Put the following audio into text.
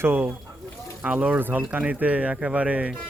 আলোর ঝলকানিতে একেবারে।